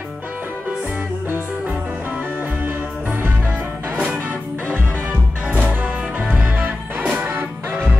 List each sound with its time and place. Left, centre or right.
2.6 s music: right
4.3 s music: left
5.7 s music: right